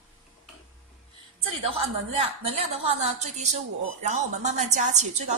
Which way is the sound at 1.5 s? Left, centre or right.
Centre.